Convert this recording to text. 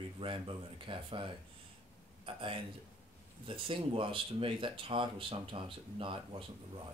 Read Rimbaud in a Cafe. And the thing was, to me, that title sometimes at night wasn't the right